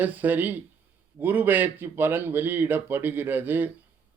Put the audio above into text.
தினசரி குரு பெயர்ச்சி பலன் வெளியிடப்படுகிறது.